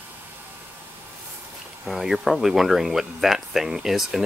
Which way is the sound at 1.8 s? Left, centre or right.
Centre.